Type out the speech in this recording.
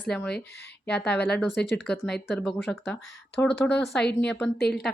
असल्यामुळे या तव्याला डोसे चिटकत नाहीत. तर बघू शकता, थोडं थोडं साईडनी आपण तेल टाक.